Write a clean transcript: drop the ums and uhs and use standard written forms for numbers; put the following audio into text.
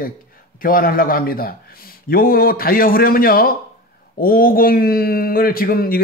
교환하려고 합니다. 요 다이어프램은요, 50을 지금.